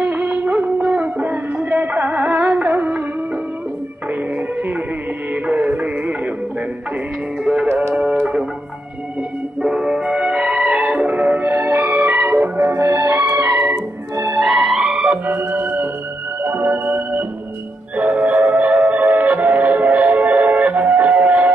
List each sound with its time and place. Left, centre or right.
0.0 s music: right
4.1 s music: right
7.6 s music: right
7.9 s music: centre
9.6 s music: centre; by 13.1 s right
13.4 s music: right
14.3 s music: centre
15.2 s organ: right
16.4 s music: right